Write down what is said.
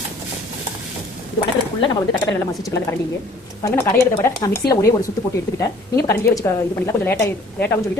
இது வணக்கிறதுக்குள்ள நம்ம வந்து தட்டைப்பயிறு நல்லா மசிச்சுக்கலாம் அந்த கரண்டிலேயே. பாருங்க, நான் கடையிறதை விட நான் மிக்சியில் ஒரே ஒரு சுத்து போட்டு எடுத்துக்கிட்டேன். நீங்கள் கரண்டிலே வச்சு இது பண்ணிக்கலாம். கொஞ்சம் லேட்டாகும் சொல்லிட்டு.